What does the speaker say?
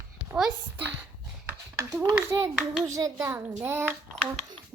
Ось так. Дуже-дуже далеко.